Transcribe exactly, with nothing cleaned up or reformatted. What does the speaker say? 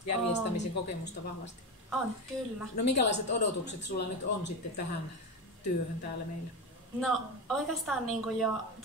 Järjestämisen on. Kokemusta vahvasti. On, kyllä. No minkälaiset odotukset sulla nyt on sitten tähän työhön täällä meillä? No oikeastaan niin kuin jo.